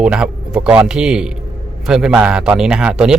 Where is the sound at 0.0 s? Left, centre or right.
Centre.